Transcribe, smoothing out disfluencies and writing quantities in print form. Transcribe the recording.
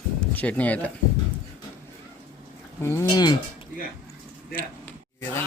చట్నీ అయితే. ఈ విధంగా.